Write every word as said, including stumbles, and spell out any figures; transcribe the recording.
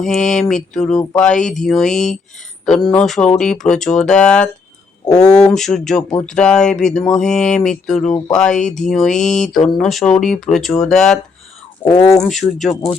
মৃত্যুরূপায় ধীমহি তন্ন সৌরি প্রচোদয়াৎ। ওম সূর্যপুত্রায় বিদ্মহে মৃত্যুরূপায় ধীমহি তন্ন সৌরি প্রচোদয়াৎ। ওম সূর্যপুত্র।